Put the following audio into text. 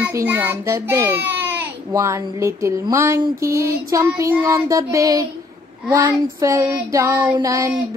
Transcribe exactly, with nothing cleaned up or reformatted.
Jumping on the bed. One little monkey jumping on the bed. One fell down and